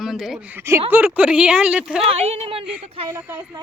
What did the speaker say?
म्हणजे हे कुरकुरी आणलं तर. आईने म्हणली तर खायला काहीच नाही.